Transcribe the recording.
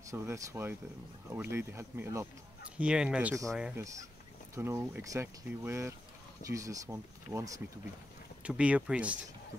So that's why Our Lady helped me a lot. Here in Medjugorje. Yes, to know exactly where Jesus wants me to be. To be a priest. Yes.